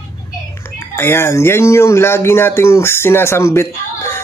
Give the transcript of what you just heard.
Ayan, yan yung lagi nating sinasambit.